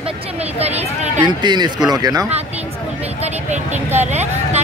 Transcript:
बच्चे मिलकर ये स्ट्रीट इन तीन स्कूलों के ना? हाँ, तीन स्कूल मिलकर ये पेंटिंग कर रहे हैं।